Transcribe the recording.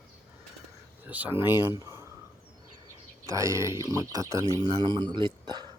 So, sa ngayon, tayo ay magtatanim na naman ulit.